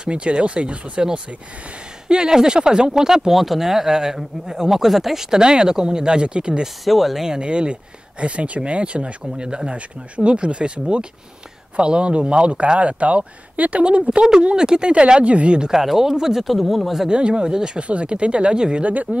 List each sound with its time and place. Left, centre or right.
0.1 s speech: right
2.0 s speech: right
3.3 s speech: centre
4.6 s speech: centre
5.4 s speech: right
6.8 s speech: centre
7.3 s speech: right
13.8 s speech: right
14.2 s speech: right
15.7 s speech: centre
16.4 s speech: centre
17.1 s speech: right
18.8 s speech: right